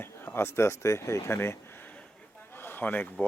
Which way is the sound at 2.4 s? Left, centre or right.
Left.